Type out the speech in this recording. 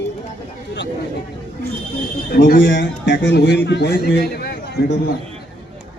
बघूया टॅकल होईल की पॉईंट मिळेल रेडरला.